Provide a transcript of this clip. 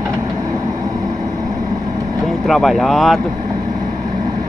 Bem trabalhado.